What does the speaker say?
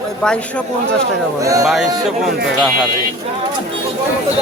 2250 টাকা বলে। 2250। আহারে।